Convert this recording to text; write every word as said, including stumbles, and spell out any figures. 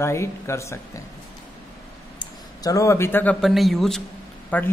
Right कर सकते हैं। चलो अभी तक अपन ने यूज पढ़।